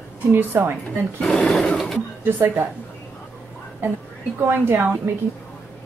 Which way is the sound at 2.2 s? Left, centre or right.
Right.